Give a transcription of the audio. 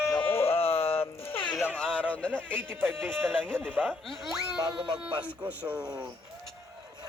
Naku, ilang araw na lang, 85 days na lang yun, di ba? Bago magpasko, so.